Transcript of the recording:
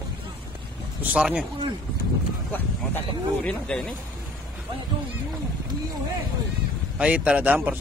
Besarnya. Wah, mau tak ceburin aja ini. Ayo, tarik dampar.